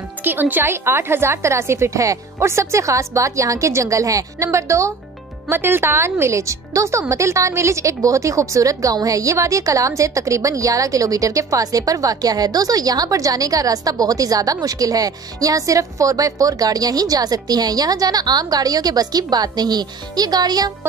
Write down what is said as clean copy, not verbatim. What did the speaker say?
इसकी ऊंचाई 8083 फीट है और सबसे खास बात यहाँ के जंगल हैं। Number 2, मतिलतान village. दोस्तों, मतिलतान विलेज एक बहुत ही खूबसूरत गांव है। ये वादी कलाम से तकरीबन 11 किलोमीटर के फासले पर वाक़ है। दोस्तों, यहाँ पर जाने का रास्ता बहुत ही ज्यादा मुश्किल है। यहाँ सिर्फ 4x4 गाड़ियाँ ही जा सकती हैं। यहाँ जाना आम गाड़ियों के बस की बात नहीं। ये गाड़ियाँ।